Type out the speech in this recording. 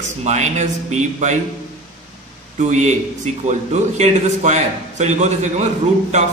Minus b by 2a is equal to, here it is a square, so you go this root of.